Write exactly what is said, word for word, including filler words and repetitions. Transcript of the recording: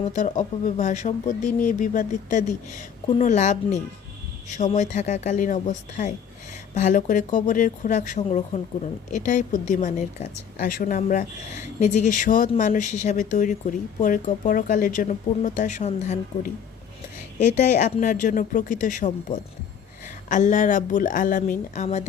ক্ষমতার অপব্যবহার, সম্পত্তি নিয়ে বিবাদ ইত্যাদি কোনো লাভ নেই। সময় থাকাকালীন অবস্থায় ভালো করে কবরের খোরাক সংরক্ষণ করুন, এটাই বুদ্ধিমানের কাজ। আসুন আমরা নিজেকে সৎ মানুষ হিসাবে তৈরি করি, পরকালের জন্য পূর্ণতার সন্ধান করি। এটাই আপনার জন্য প্রকৃত সম্পদ। আল্লাহ রাব্বুল আলামিন আমাদের।